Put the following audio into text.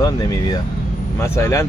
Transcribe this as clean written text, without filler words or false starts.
¿Dónde, mi vida? Más adelante.